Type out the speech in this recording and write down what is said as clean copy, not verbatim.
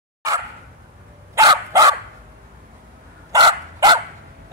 (no speech)